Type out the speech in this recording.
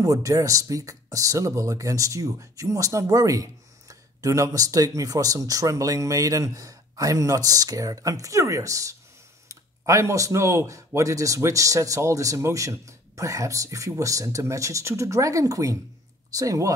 Would dare speak a syllable against you. You must not worry. Do not mistake me for some trembling maiden. I am not scared. I'm furious. I must know what it is which sets all this in motion. Perhaps if you were sent a message to the Dragon Queen. Saying what?